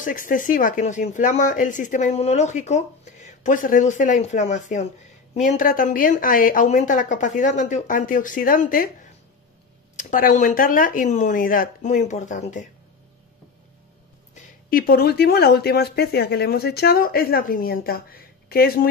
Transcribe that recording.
Excesiva que nos inflama el sistema inmunológico, pues reduce la inflamación, mientras también aumenta la capacidad antioxidante para aumentar la inmunidad, muy importante. Y por último, la última especia que le hemos echado es la pimienta, que es muy